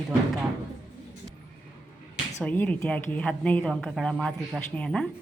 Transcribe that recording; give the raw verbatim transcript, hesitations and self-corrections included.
ಅಂಕ. ಸೊ ಈ ರೀತಿಯಾಗಿ ಹದಿನೈದು ಅಂಕಗಳ ಮಾದರಿ ಪ್ರಶ್ನೆಯನ್ನು.